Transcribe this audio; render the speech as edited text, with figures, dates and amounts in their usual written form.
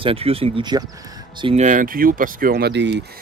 C'est un tuyau, c'est une gouttière. C'est un tuyau parce qu'on a des.